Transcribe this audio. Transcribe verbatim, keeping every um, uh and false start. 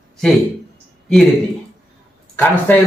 C, ಈ ರೀತಿ ಕಾಣಿಸ್ತಾ.